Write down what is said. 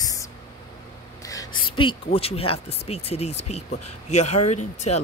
Speak what you have to speak to these people. You're hurting, tell